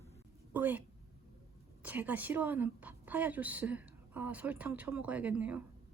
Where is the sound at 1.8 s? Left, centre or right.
Centre.